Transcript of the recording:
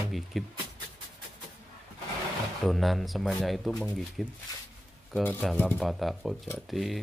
Menggigit adonan semennya itu menggigit ke dalam batako, jadi